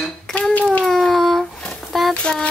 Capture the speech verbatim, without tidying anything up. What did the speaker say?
Kamu. Bye-bye.